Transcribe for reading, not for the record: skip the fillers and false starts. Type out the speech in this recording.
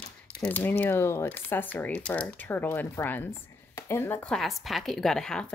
because we need a little accessory for Turtle and Friends. In the class packet, you got a half